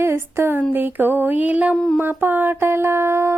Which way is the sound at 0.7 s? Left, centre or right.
Right.